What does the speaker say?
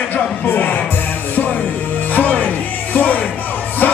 Drop it for. Swing, swing, swing.